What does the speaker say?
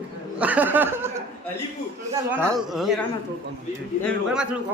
હા. થોડું.